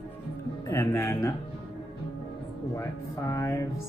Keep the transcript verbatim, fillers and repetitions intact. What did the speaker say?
And then what, five,